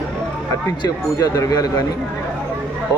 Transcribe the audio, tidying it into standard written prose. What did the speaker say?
అర్పించే పూజా ద్రవ్యాలు కానీ.